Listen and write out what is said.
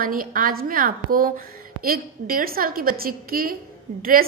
आज मैं आपको एक 1.5 साल की बच्ची की ड्रेस।